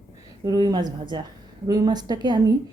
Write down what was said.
রুই মাছ ভাজা। রুই মাছটাকে আমি